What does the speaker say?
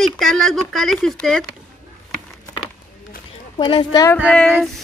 Dictar las vocales y usted. Buenas tardes.